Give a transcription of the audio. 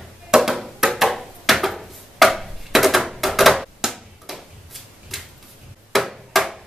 (no speech)